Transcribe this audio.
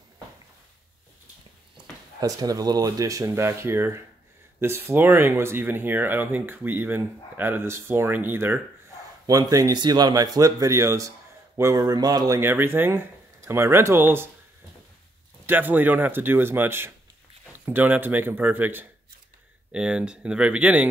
Has kind of a little addition back here. This flooring was even here. I don't think we even added this flooring either. One thing, you see a lot of my flip videos where we're remodeling everything, and my rentals definitely don't have to do as much, don't have to make them perfect. And in the very beginning,